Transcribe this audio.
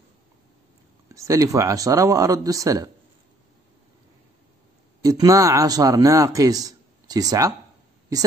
أستلف 10 وأرد السلف. 12 ناقص 9.